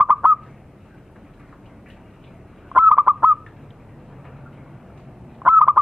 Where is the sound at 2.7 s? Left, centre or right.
Right.